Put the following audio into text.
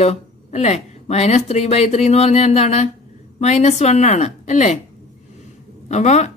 അല്ലേ? -3 by 3 എന്ന് പറഞ്ഞാൽ എന്താണ്? -1 ആണ്, അല്ലേ? അപ്പോൾ.